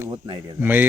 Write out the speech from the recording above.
होत नाही त्याचा. मग.